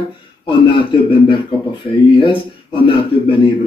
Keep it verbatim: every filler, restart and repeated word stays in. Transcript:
Annál több ember kap a fejéhez, annál többen ébrednek.